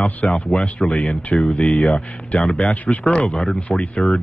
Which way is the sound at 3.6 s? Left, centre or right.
Left.